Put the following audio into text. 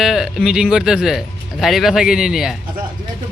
Meeting করতেছে গাড়ি বেচা কিনে নিয়ে। আচ্ছা, তুমি একটু।